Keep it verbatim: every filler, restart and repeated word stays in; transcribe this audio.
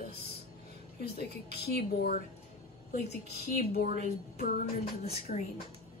This. There's like a keyboard. Like the keyboard is burned into the screen.